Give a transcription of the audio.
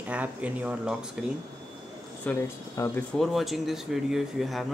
App in your lock screen. So let's before watching this video, if you have